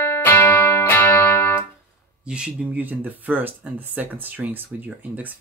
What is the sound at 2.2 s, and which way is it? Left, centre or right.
Speech, centre.